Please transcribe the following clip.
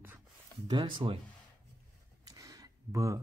Дәл солай. Б.